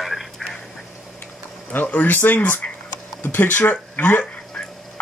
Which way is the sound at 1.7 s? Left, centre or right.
Left.